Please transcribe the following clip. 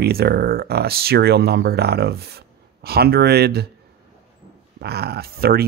Either serial numbered out of 100, 30.